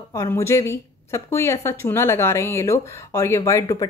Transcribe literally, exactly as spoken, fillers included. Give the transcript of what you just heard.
और मुझे भी, सबको ही ऐसा चूना लगा रहे हैं ये लोग। और ये वाइट दुपट्टा।